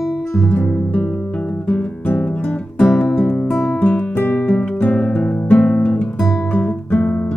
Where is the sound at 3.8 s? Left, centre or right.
Left.